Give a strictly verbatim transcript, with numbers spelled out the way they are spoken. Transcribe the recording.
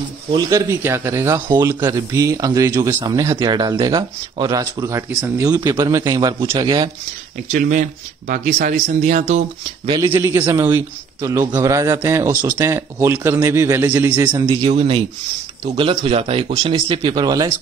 होलकर भी क्या करेगा, होलकर भी अंग्रेजों के सामने हथियार डाल देगा और राजपुर घाट की संधि होगी। पेपर में कई बार पूछा गया है। एक्चुअल में बाकी सारी संधियां तो वेलेजली के समय हुई, तो लोग घबरा जाते हैं और सोचते हैं होलकर ने भी वेलेजली से संधि की होगी, नहीं तो गलत हो जाता है ये क्वेश्चन, इसलिए पेपर वाला इस।